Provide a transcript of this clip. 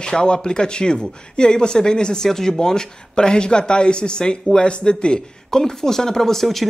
O aplicativo. E aí você vem nesse centro de bônus para resgatar esses 100 USDT. Como que funciona para você utilizar?